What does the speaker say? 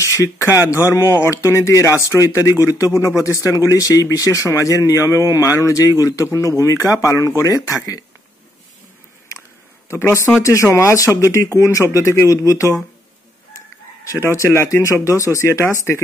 শিক্ষা, ধর্ম, অর্থনীতি, রাষ্ট্র ইত্যাদি গুরুত্বপূর্ণ প্রতিষ্ঠানগুলি সেই বিশেষ সমাজের নিয়ম এবং মান অনুযায়ী গুরুত্বপূর্ণ ভূমিকা পালন করে থাকে। তো প্রশ্ন হচ্ছে, সমাজ শব্দটি কোন শব্দ থেকে উদ্ভূত? সেটা হচ্ছে লাতিন শব্দ সোসিয়েটাস থেকে।